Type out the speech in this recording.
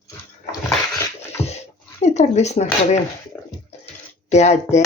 І так десь на хвилин 5-10.